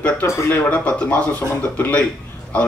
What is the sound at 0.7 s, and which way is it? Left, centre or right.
Speech, centre.